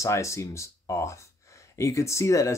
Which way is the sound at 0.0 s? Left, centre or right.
Left.